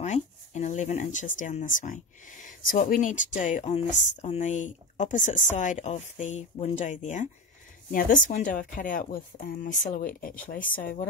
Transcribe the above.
Way and 11 inches down this way. So what we need to do on this, on the opposite side of the window there, now this window I've cut out with my Silhouette actually, so what